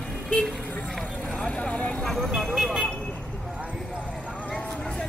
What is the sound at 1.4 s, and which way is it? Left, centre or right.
Vehicle, left.